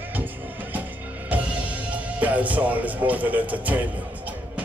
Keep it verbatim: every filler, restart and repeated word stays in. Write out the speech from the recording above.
Dancehall is more than entertainment.